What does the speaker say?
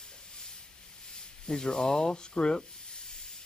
These are all script.